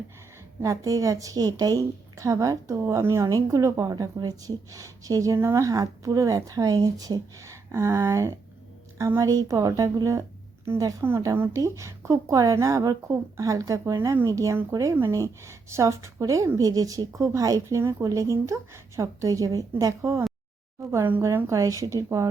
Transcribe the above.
রাতের আজকে এটাই খাবার। তো আমি অনেকগুলো পরোটা করেছি, সেই জন্য আমার হাত পুরো ব্যথা হয়ে গেছে। আর আমার এই পরোটাগুলো দেখো মোটামুটি খুব কড়া না, আবার খুব হালকা করে না, মিডিয়াম করে মানে সফট করে ভেজেছি। খুব হাই ফ্লেমে করলে কিন্তু শক্ত হয়ে যাবে। দেখো গরম গরম কড়াইশুটির পরোটা।